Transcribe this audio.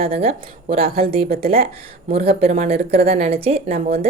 ஒரு அகல் தீபத்தில் முருகப்பெருமான் இருக்கிறதா நினச்சி நம்ம வந்து.